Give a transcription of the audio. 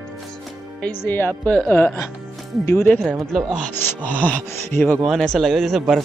ऐसे आप ड्यू देख रहे हैं, मतलब हे भगवान, ऐसा लग रहा है जैसे बर्फ।